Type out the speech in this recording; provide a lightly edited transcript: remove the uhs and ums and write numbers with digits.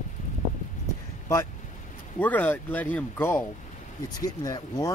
But we're going to let him go. It's getting that warm.